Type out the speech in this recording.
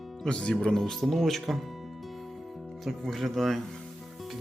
Ось зібрана установочка. Так виглядає.